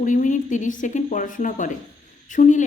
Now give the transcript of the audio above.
20 minute 30 second পড়াশোনা করে। সুনীল।